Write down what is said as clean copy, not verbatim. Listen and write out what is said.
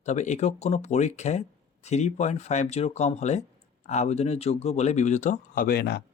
তবে একক কোনো পরীক্ষায় 3.50 কম হলে আবেদনের যোগ্য বলে বিবেচিত হবে না।